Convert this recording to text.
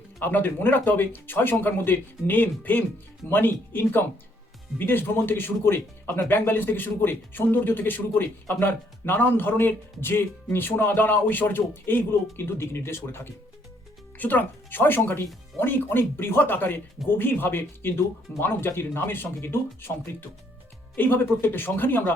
আপনাদের মনে রাখতে হবে 6 সংখ্যার মধ্যে নেম, ফেম, মানি, ইনকাম, বিদেশ ভ্রমণ থেকে শুরু করে আপনার ব্যাংক ব্যালেন্স থেকে শুরু করে সৌন্দর্য থেকে শুরু করে আপনার নানান ধরনের যে সোনা দানা ঐশ্বর্য, এইগুলো কিন্তু দিক নির্দেশ করে থাকে। সুতরাং 6 সংখ্যাটি অনেক অনেক বৃহৎ আকারে গভীরভাবে কিন্তু মানব জাতির নামের সঙ্গে কিন্তু সম্পৃক্ত। এইভাবে প্রত্যেকটা সংখ্যা নিয়ে আমরা।